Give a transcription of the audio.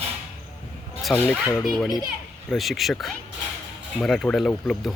चांगले खेळाडू आणि प्रशिक्षक मराठवाड्याला उपलब्ध.